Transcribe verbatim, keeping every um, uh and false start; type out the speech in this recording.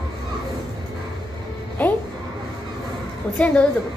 哎，我之前都是怎么？